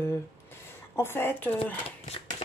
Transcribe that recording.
En fait.